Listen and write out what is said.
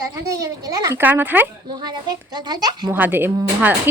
কি কার মাথায়? মহাদেবের জল ঢালতে। মহাদেব, মহা কি?